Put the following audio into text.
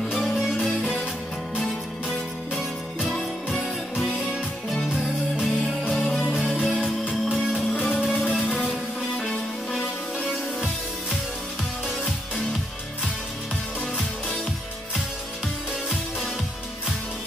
(no speech)